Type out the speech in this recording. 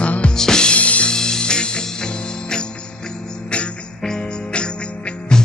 Watch.